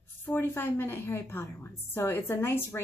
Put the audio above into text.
45-minute Harry Potter ones. So it's a nice range.